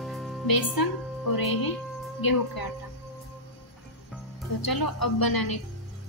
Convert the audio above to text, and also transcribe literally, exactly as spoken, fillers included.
बेसन और ये है गेहूं के आटा। तो चलो अब बनाने।